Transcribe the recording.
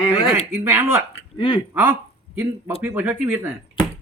ให้กินแมงรวด อืม เอากินบักพริกมาช่วยชีวิตน่ะ